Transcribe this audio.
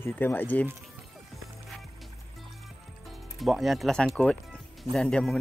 Cerita Mak Jim. Bok yang telah sangkut dan dia.